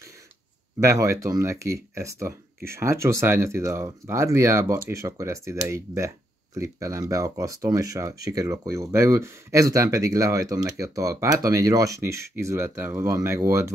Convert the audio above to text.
Behajtom neki ezt a kis hátsó szárnyat ide a vádliába, és akkor ezt ide így beklippelem, beakasztom, és ha sikerül, akkor jól beül. Ezután pedig lehajtom neki a talpát, ami egy rasnis ízületen van megoldva.